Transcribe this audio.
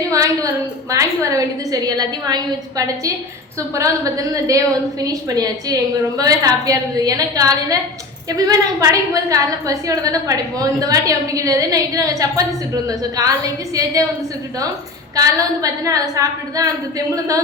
வாங்கிட்டு வர வேண்டியது சரி, எல்லாத்தையும் வாங்கி வச்சு படைச்சி சூப்பராக வந்து பார்த்தீங்கன்னா இந்த டேவை வந்து ஃபினிஷ் பண்ணியாச்சு. எங்களுக்கு ரொம்பவே ஹாப்பியாக இருந்தது. ஏன்னா காலையில் எப்பயுமே நாங்கள் படைக்கும் போது காலைல பசியோட தானே படைப்போம். இந்த வாட்டி அப்படி கிடையாது. நைட்டு நாங்கள் சப்பாத்தி சுட்டுருந்தோம். ஸோ காலைக்கு சேர்த்தே வந்து சுட்டுட்டோம். காலைல வந்து பார்த்தீங்கன்னா அதை சாப்பிட்டுட்டு தான் அந்த தெம்புல தான்.